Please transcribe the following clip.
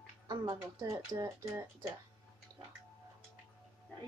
And level. Dirt, dirt, dirt, dirt.